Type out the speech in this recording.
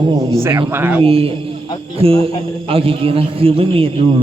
แสบมาก ไม่มีคือเอาจริงๆนะคือไม่มีรู